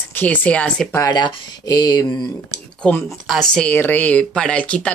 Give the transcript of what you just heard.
Que se hace para hacer, para el quitar.